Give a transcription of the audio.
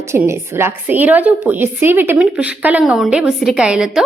Chinni's vlogs. ఈరోజు C vitamin పుష్కలంగా ఉండే ఉసిరికాయలతో